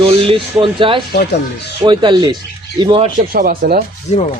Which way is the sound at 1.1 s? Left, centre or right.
Left.